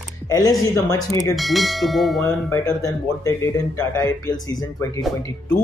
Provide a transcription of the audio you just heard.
LSG the much needed boost to go one better than what they did in Tata IPL season 2022.